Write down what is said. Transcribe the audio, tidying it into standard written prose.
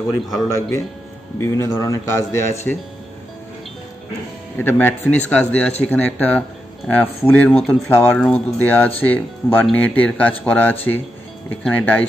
করি ভালো লাগবে। বিভিন্ন ধরনের কাজ দেওয়া আছে। এটা ম্যাট ফিনিশ কাজ দেওয়া আছে। এখানে একটা ফুলের মতন ফ্লাওয়ারের মতো দেওয়া আছে বা নেটের কাজ করা আছে। এখানে ডাই।